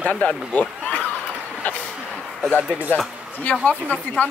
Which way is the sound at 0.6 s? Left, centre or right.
Left.